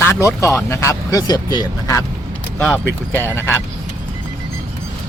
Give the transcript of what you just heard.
ตาร์ทรถก่อนนะครับ เพื่อเสียบเกจนะครับ ก็บิดกุญแจนะครับ